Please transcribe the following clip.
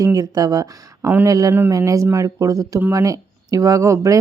ಇರ್ತಾವೆ, ಅವನ್ನೆಲ್ಲನೂ ಮ್ಯಾನೇಜ್ ಮಾಡಿ ಕೊಡೋದು ತುಂಬಾ. ಇವಾಗ ಒಬ್ಬಳೇ.